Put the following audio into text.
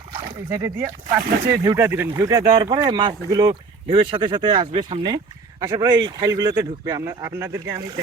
এই সাইডে দিয়ে পাশে ঢেউটা দিবেন। ঢেউটা দেওয়ার পরে মাছগুলো ঢেউয়ের সাথে সাথে আসবে সামনে, আসার পরে এই খাইলগুলোতে ঢুকবে। আপনাদেরকে আমি।